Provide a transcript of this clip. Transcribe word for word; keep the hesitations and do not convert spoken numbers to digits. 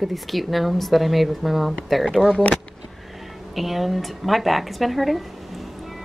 Look at these cute gnomes that I made with my mom. They're adorable. And my back has been hurting.